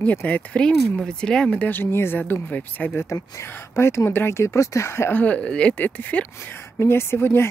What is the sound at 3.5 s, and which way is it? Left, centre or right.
Speech, left.